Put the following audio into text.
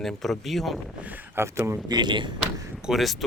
Пробігом автомобілі користуються.